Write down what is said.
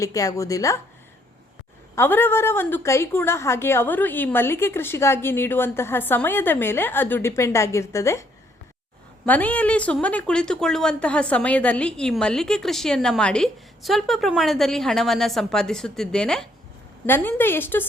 ಆಗೋದಿಲ್ಲ. ಅವರವರ ಒಂದು ಕೈಗುಣ ಹಾಗೆ ಅವರು ಈ ಮಲ್ಲಿಗೆ ಕೃಷಿಗಾಗಿ ನೀಡುವಂತಹ ಸಮಯದ ಮೇಲೆ ಅದು ಡಿಪೆಂಡ್ ಆಗಿರ್ತದೆ. ಮನೆಯಲ್ಲಿ ಸುಮ್ಮನೆ ಕುಳಿತುಕೊಳ್ಳುವಂತಹ ಸಮಯದಲ್ಲಿ ಈ ಮಲ್ಲಿಗೆ ಕೃಷಿಯನ್ನು ಮಾಡಿ ಸ್ವಲ್ಪ ಪ್ರಮಾಣದಲ್ಲಿ ಹಣವನ್ನು ಸಂಪಾದಿಸುತ್ತಿದ್ದೇನೆ. ನನ್ನಿಂದ ಎಷ್ಟು.